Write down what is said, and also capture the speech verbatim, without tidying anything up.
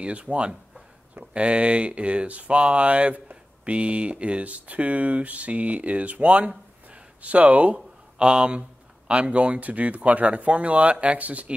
Is one. So A is five, B is two, C is one. So um, I'm going to do the quadratic formula. X is